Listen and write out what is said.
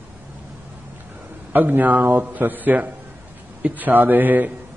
Ajnanothasya ichhadehe.